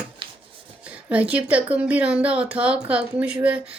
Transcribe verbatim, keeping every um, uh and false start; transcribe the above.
Rakip takım bir anda atağa kalkmış ve